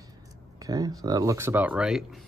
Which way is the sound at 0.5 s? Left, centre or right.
Centre.